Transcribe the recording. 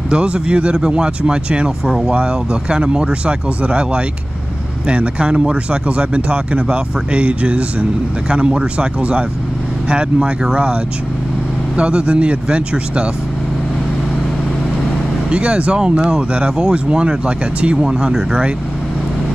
Those of you that have been watching my channel for a while, the kind of motorcycles that I like and the kind of motorcycles I've been talking about for ages and the kind of motorcycles I've had in my garage, other than the adventure stuff, you guys all know that I've always wanted like a T100, right?